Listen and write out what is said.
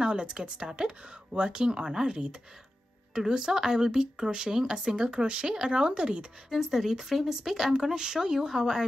Now let's get started working on our wreath. To do so, I will be crocheting a single crochet around the wreath. Since the wreath frame is big, I'm going to show you how I